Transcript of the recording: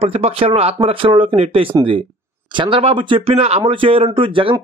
ప్రతిపక్షాలను ఆత్మరక్షణలోకి నెట్టేసింది. చంద్రబాబు చెప్పినా అమలు చేయరంటూ జగన్.